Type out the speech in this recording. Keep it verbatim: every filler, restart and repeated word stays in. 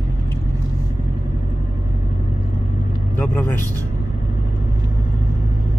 Dobra vest.